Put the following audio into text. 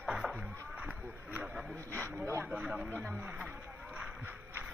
Dandang.